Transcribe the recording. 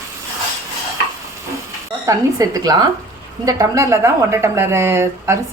தண்ணி சேர்த்துக்கலாம். இந்த டம்ளரில் தான் 1.5 டம்ளர் அரிசி.